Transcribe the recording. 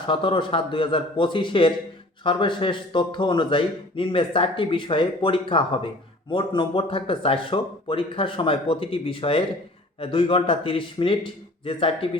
17/7/2025-এর সর্বশেষ তথ্য অনুযায়ী নিম্নের চারটি বিষয়ে পরীক্ষা হবে। মোট নম্বর থাকবে 400। পরীক্ষার সময় প্রতিটি বিষয়ের 2 ঘন্টা 30 মিনিট। যে চারটি।